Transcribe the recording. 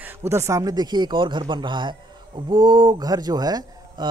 उधर सामने देखिए एक और घर बन रहा है, वो घर जो है।